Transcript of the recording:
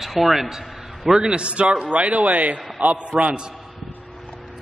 Torrent. We're gonna start right away up front.